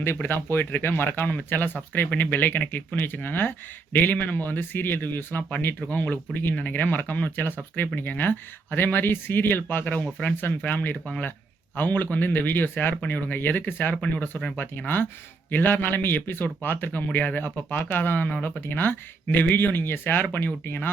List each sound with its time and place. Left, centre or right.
0.0 s a man's voice: left
15.4 s a man's voice: left